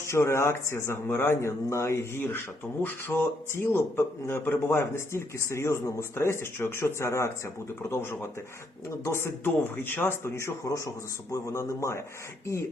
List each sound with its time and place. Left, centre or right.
0.0 s a man's voice: left